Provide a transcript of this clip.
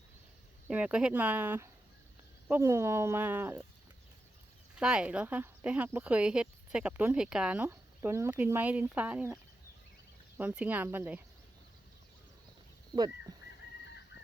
ยายแมวก็เฮ็ดมา พวกงูมา หลายแล้วค่ะ แต่หากบ่เคยเฮ็ดใส่กับต้นเพกาเนาะต้นมะลินไม้ดินฟ้านี่แหละ ว่ามันสิงามปานใด เบิด